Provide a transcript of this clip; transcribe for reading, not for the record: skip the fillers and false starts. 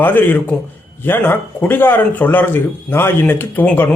மாதிரி இருக்கும். ஏன்னா குடிகாரன் சொல்றது நான் இன்னைக்கு தூங்கணும்.